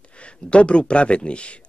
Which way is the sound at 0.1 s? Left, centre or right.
Left.